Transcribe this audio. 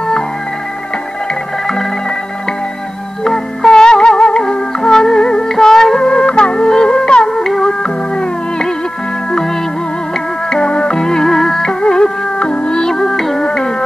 一江春水洗不了罪，夜夜长断水点点血。